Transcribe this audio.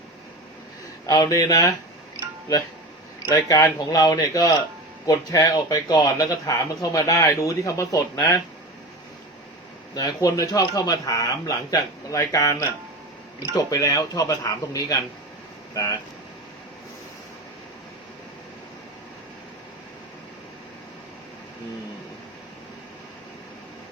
เอานี่นะ รายการของเราเนี่ยก็กดแชร์ออกไปก่อนแล้วก็ถามมันเข้ามาได้ดูที่คำว่าสดนะ คนชอบเข้ามาถามหลังจากรายการน่ะ มันจบไปแล้วชอบมาถามตรงนี้กัน นะ